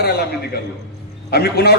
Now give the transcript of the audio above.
करायला आम्ही निघालो. आम्ही कुणावर?